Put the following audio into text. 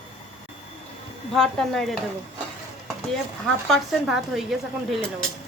ভাতটা নাড়িয়ে দেবো, দিয়ে 0.5% ভাত হয়ে গেছে, এখন ঢেলে নেবো।